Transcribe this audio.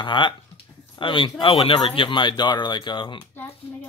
Hot. I mean, I would never give my daughter like a. Dad, can I get